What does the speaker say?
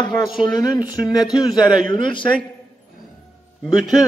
Resulü'nün sünneti üzere yürürsek bütün